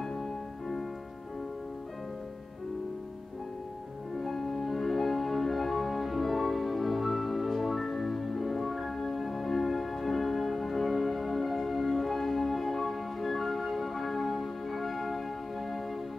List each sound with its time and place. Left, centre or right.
0.0 s music: centre
4.2 s music: centre